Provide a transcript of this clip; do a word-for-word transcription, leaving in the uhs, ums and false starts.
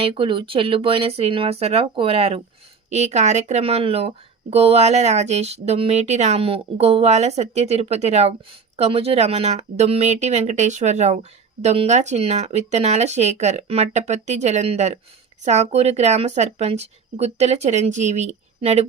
నాయకులు చెల్లుబోయిన శ్రీనివాసరావు కోరారు. ఈ కార్యక్రమంలో గోవాల రాజేష్, దొమ్మేటి రాము, గోవాల సత్య తిరుపతిరావు, కముజు రమణ, దొమ్మేటి వెంకటేశ్వరరావు, దొంగ చిన్న, విత్తనాల శేఖర్, మట్టపర్తి జలంధర్, సాకూరు గ్రామ సర్పంచ్ గుత్తుల చిరంజీవి, నడుపు.